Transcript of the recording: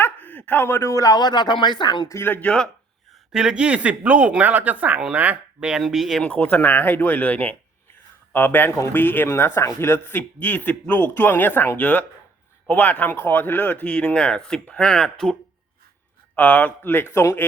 เข้ามาดูเราว่าเราทำไมสั่งทีละเยอะ ทีละ20ลูกนะ เราจะสั่งนะ แบรนด์ BM โฆษณาให้ด้วยเลยเนี่ย แบรนด์ของ BM นะ สั่งทีละ10 20ลูก ช่วงนี้สั่งเยอะ เพราะว่าทำคอเทเลอร์ทีนึงอ่ะ15ชุด เหล็กทรง A